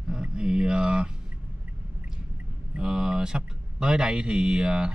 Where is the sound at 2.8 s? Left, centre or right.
Right.